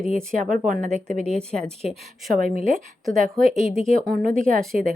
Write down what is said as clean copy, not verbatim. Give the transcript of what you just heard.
বেরিয়েছি, আবার বন্যা দেখতে বেরিয়েছি আজকে সবাই মিলে। তো দেখো এইদিকে অন্যদিকে আসে।